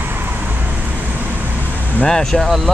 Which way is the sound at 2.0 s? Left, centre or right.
Centre.